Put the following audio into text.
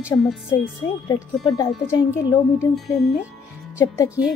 चम्मच से इसे ब्रेड के ऊपर डालते जाएंगे लो मीडियम फ्लेम में, जब तक ये